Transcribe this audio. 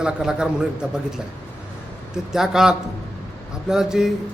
कलाकार म्हणून एकदा बघितलं आहे. तर त्या काळात आपल्याला जी.